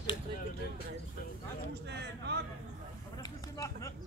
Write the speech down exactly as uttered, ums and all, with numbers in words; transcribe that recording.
Aber das müsst ihr machen, ne?